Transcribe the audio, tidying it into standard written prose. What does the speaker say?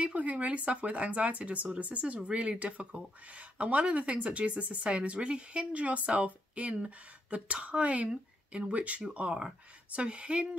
People who really suffer with anxiety disorders, this is really difficult. And one of the things that Jesus is saying is really hinge yourself in the time in which you are. So hinge